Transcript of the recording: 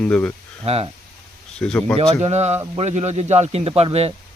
দেবে। হ্যাঁ, ঋণ দেওয়ার সেসব পাচ্ছে? জন্য বলেছিল যে জাল কিনতে পারবে।